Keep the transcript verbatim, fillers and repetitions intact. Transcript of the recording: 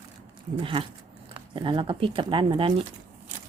นี่นะคะ เสร็จแล้วเราก็พลิกกลับด้านมาด้านนี้